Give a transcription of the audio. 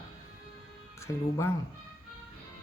ใครรู้บ้าง